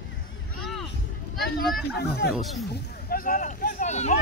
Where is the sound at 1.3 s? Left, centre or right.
Left.